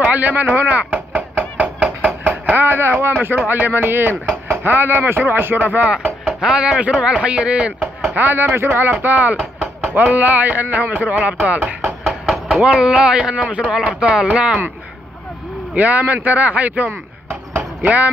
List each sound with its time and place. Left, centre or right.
0.0 s chop: right
3.4 s a man's voice: right
5.6 s a man's voice: right
6.4 s a man's voice: centre
8.2 s a man's voice: right
12.1 s a sound: centre
12.6 s a man's voice: right
15.7 s a man's voice: right